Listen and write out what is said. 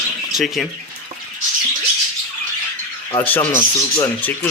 Çekin. Akşamdan suluklarını çekiyoruz.